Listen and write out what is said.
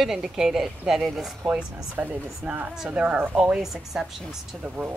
Indicate that it is poisonous, but it is not. So there are always exceptions to the rule.